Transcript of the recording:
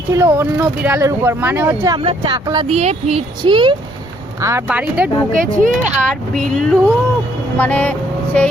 ছিল অন্য বিড়ালের উপর, মানে হচ্ছে আমরা চাকলা দিয়ে ফিরছি আর বাড়িতে ঢুকেছি, আর বিল্লু মানে সেই।